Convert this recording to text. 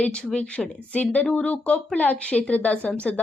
Bridge ವೀಕ್ಷಣೆ. ಸಿಂಧನೂರು ಕೊಪ್ಪಳ ಕ್ಷೇತ್ರದ ಸಂಸದ.